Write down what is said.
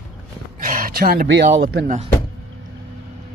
Trying to be all up in the